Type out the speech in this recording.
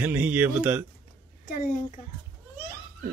नहीं, ये बता। चलने का।